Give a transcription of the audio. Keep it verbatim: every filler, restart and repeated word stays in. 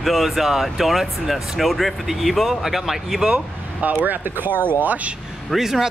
Those uh, donuts in the snowdrift with the Evo. I got my Evo. Uh, we're at the car wash. The reason we're at